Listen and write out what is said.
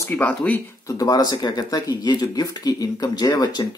की बात हुई तो दोबारा से क्या कहता है कि ये जो गिफ्ट की इनकम जया बच्चन।